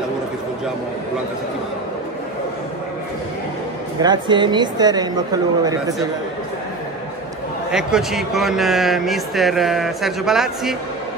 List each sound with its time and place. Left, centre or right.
4.0 s speech: centre
7.7 s speech: centre